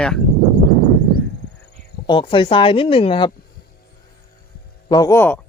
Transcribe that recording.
ออกทรายๆนิดนึงนะครับ เราก็